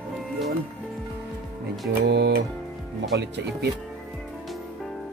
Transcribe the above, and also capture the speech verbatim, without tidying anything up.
Yun. Medyo makulit siya ipit.